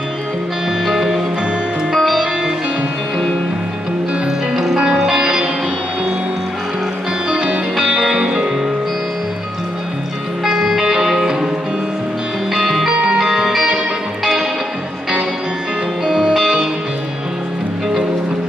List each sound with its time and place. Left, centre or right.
0.8 s music: centre
1.9 s music: centre
4.6 s music: centre
7.2 s music: right
7.7 s music: centre
10.4 s music: centre
12.9 s music: right
13.3 s music: centre
16.1 s music: centre